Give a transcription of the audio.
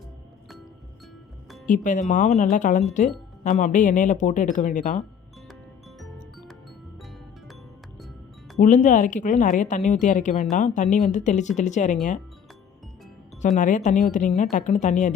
இப்போ இந்த மாவை நல்லா கலந்துட்டு நம்ம அப்படியே எண்ணெயில் போட்டு எடுக்க வேண்டியதான். உளுந்து அரைக்கக்குள்ளே நிறைய தண்ணி ஊற்றி அரைக்க வேண்டாம். தண்ணி வந்து தெளித்து தெளித்து அரைங்க. ஸோ நிறைய தண்ணி ஊற்றுனீங்கன்னா டக்குன்னு தண்ணி.